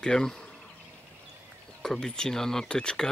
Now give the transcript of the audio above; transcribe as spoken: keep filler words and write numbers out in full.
Wiem. Kobici na notyczkę.